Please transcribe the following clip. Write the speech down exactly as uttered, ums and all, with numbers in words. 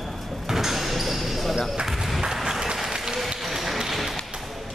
Yeah.